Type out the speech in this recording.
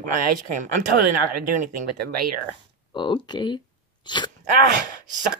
My ice cream. I'm totally not going to do anything with it later. Okay. Ah, suck.